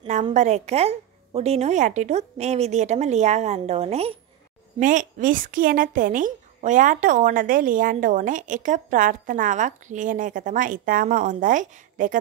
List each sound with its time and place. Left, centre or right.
0.0 s a woman's voice: right